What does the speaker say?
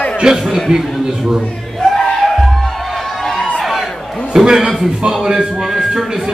Just for the people in this room. So we're going to have some fun with this one. Let's turn this